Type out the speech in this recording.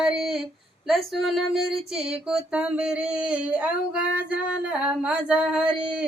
लसूण मिरची कोथंबिरी, अवघा झाला माझा हरी.